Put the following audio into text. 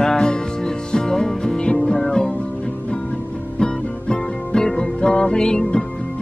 As it slowly melting, little darling.